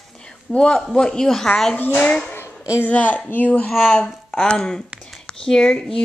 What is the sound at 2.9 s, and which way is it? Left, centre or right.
Speech, left.